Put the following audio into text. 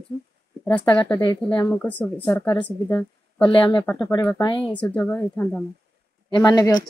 ରାସ୍ତାଘାଟ ଦେଇଥିଲେ ଆମକୁ ସରକାର ସୁବିଧା କଲେ ଆମେ ପାଠ ପଢ଼ିବା ପାଇଁ ସୁଯୋଗ ହେଇଥାନ୍ତା। ଏମାନେ ବି।